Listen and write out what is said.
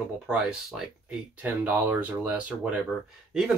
Price, like $8, $10 or less or whatever. Even